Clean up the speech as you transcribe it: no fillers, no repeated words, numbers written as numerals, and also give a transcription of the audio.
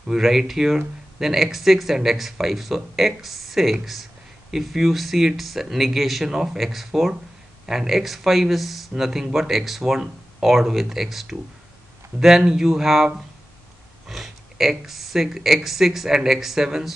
We write here. Then x6 and x5. So x6, if you see, it's negation of x4, and x5 is nothing but x1 ORed with x2. Then you have x6 and x7.